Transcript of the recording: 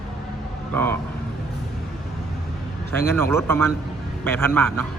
ก็ ใช้เงินออกรถประมาณ 8,000 บาทเนาะ